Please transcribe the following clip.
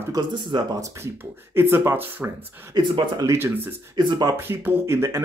Because this is about people. It's about friends. It's about allegiances. It's about people in the